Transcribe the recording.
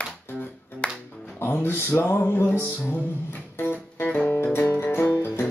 On this long bus home.